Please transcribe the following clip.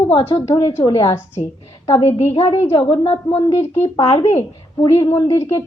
বছর ধরে চলে আসছে। তবে দীঘার এই জগন্নাথ মন্দির কি পারবে পুরীর মন্দিরকে?